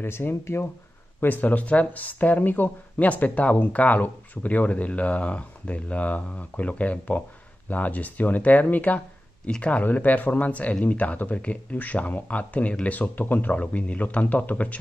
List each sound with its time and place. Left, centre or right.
0.0 s speech: left
1.2 s speech: left